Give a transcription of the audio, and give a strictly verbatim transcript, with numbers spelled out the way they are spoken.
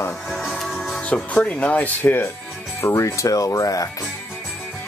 So pretty nice hit for retail rack.